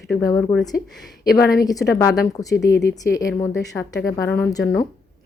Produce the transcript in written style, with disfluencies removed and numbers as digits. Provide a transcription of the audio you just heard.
সেটুকু ব্যবহার করেছি। এবার আমি কিছুটা বাদাম কুচি দিয়ে দিচ্ছি এর মধ্যে স্বাদটাকে বাড়ানোর জন্য।